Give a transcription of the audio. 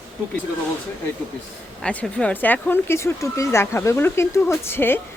Two piece কথা বলছে, এই টু পিস। আচ্ছা ভিউয়ার্স, এখন কিছু টু পিস দেখাবো। এগুলো কিন্তু হচ্ছে।